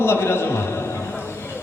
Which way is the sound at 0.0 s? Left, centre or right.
Left.